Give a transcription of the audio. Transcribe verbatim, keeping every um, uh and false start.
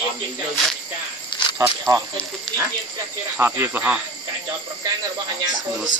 ថតហោះថតវាបង្ហោះ។ ការចោទប្រកាន់របស់អាជ្ញាធរ។